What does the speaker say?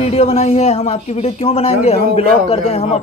Video बनाई है, हम आपकी वीडियो क्यों बनाएंगे? हम ब्लॉग करते हैं, हम।